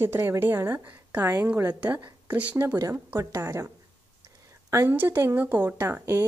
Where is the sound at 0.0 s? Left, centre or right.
Right.